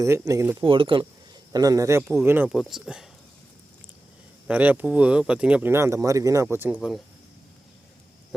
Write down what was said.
இன்றைக்கி இந்த பூ எடுக்கணும். ஏன்னா நிறையா பூ வீணாக போச்சு. நிறையா பூ பார்த்திங்க அப்படின்னா அந்த மாதிரி வீணாக போச்சுங்க பாருங்கள்.